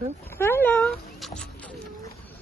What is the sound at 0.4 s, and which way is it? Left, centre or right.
Dog, centre.